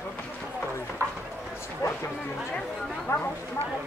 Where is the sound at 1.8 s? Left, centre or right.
Left.